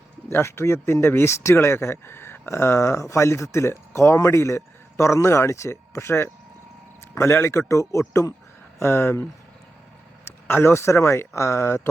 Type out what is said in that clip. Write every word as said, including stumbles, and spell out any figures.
രാഷ്ട്രീയത്തിന്റെ വേസ്റ്റുകളെയൊക്കെ ഫലിതത്തിൽ, കോമഡിയിൽ തുറന്ന് കാണിച്ച്, പക്ഷേ മലയാളിക്കൊട്ട് ഒട്ടും അലോസരമായി.